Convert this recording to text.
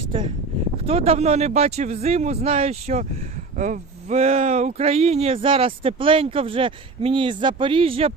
Хто давно не бачив зиму, знає, що в Україні зараз тепленько вже. Мені з Запоріжжя.